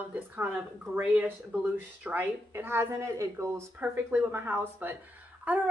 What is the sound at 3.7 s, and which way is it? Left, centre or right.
Speech, right.